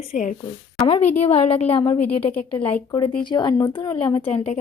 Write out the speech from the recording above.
Share করব। আমার video ভালো লাগলে আমার ভিডিওটাকে একটা লাইক করে দিয়েছো, আর নতুন হলে আমার চ্যানেলটাকে।